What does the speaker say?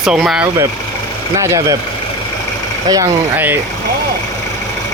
ส่งมาก็แบบ น่าจะแบบ ถ้ายังไอ